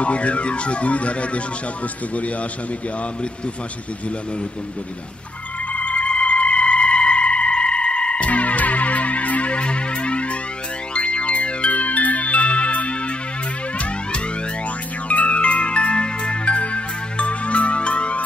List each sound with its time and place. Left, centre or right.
0.0 s music: left
5.7 s music: left
15.0 s music: left